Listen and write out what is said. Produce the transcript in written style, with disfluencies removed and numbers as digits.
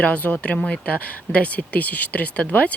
Одразу отримуєте 10 тисяч 320.